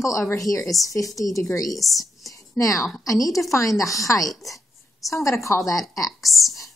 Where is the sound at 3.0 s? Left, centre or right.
Left.